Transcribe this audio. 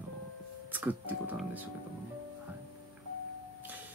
つくっていうことなんでしょうけどもね。はい。